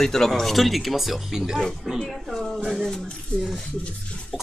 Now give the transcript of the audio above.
いたら僕一人で行きますよ、便で。ありがとうございます。よろしいですか。